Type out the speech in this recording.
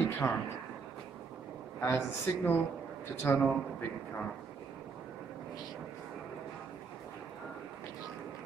Current as a signal to turn on a bigger current.